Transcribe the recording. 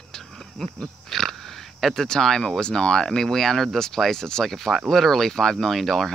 At the time, it was not. I mean, we entered this place. It's like a literally $5 million.